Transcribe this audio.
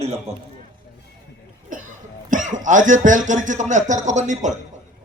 લગભગ. આજે પહેલ કરી છે, તમને અત્યારે ખબર નહીં પડે.